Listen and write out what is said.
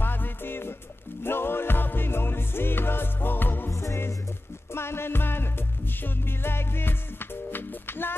Positive, no loving, only serious poses. Man and man shouldn't be like this.